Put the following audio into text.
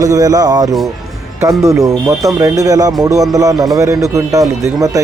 4006. కందులు మొత్తం 2342 క్వింటాలు దిగుమతి.